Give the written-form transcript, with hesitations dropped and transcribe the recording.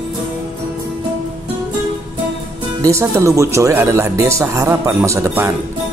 Desa Tellu Boccoe adalah desa harapan masa depan.